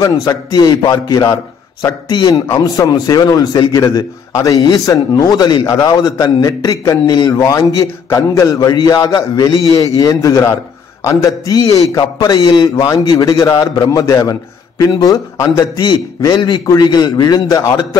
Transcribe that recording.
சிவன் சக்தியை பார்க்கிறார். சக்தியின் அம்சம் சிவனுள் செல்கிறது. அதை ஈசன் நூதலில், அதாவது தன் நெற்றிக் கண்ணில் வாங்கி கண்கள் வழியாக வெளியே ஏந்துகிறார். அந்த தீயை கப்பறையில் வாங்கி விடுகிறார் பிரம்மதேவன். பின்பு அந்த தீ வேள்வி குழியில் விழுந்த அடுத்த